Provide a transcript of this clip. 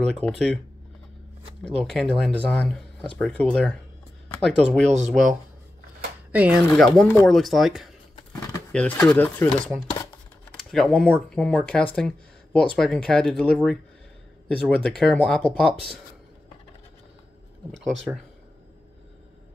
Really cool too. A little Candyland design. That's pretty cool there. I like those wheels as well. And we got one more, looks like. Yeah, there's two of this one. We got one more casting. Volkswagen Caddy delivery. These are with the caramel apple pops. A little bit closer.